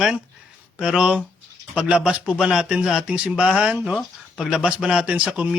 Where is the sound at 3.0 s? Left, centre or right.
Right.